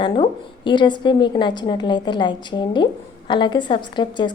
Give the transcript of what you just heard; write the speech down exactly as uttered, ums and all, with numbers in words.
ఈ రెసిపీ మీకు నచ్చినట్లయితే లైక్ చేయండి, అలాగే సబ్స్క్రైబ్ చేసుకో.